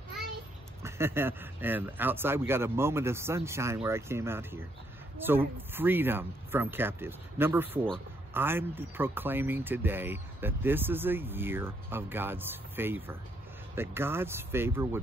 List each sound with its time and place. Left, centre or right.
0.8 s speech: centre